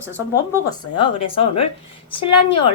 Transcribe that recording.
없어서 못 먹었어요. 그래서 오늘 신랑이.